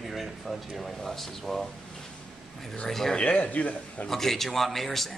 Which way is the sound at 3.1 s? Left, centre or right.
Centre.